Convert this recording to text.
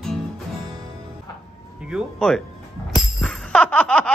いくよ。はい。